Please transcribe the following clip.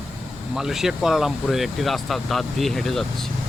Malaysia কুয়ালালামপুরের একটি রাস্তার ধার দিয়ে হেঁটে যাচ্ছি।